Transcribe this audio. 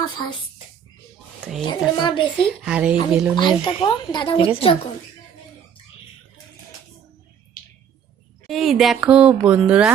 First. তো এই দেখো, মা বেশি, আর এই বেলুনের হালকা কম, দাদা ঠিক আছে? উচ্চ কম। এই দেখো বন্ধুরা।